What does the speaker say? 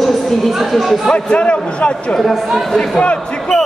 66 килограмм. Красный трико.